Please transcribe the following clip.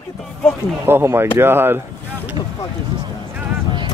Oh my god. Who the fuck is this guy?